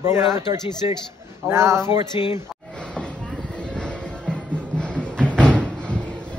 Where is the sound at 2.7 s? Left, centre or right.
Centre.